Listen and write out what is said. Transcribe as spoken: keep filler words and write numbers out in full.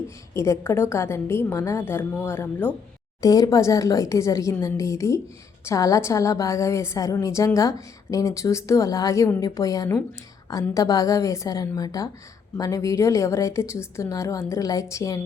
ఇది ఎక్కడో కాదండి, మన ధర్మవరంలో తేర్ బజార్లో అయితే జరిగిందండి. ఇది చాలా చాలా బాగా వేశారు. నిజంగా నేను చూస్తూ అలాగే ఉండిపోయాను, అంత బాగా వేశారనమాట. మన వీడియోలు ఎవరైతే చూస్తున్నారో అందరూ లైక్ చేయండి.